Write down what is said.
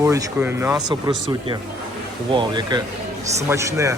Слоєчкою м'ясо присутнє. Вау, яке смачне.